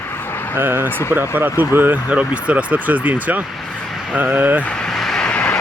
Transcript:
Super aparatu, by robić coraz lepsze zdjęcia.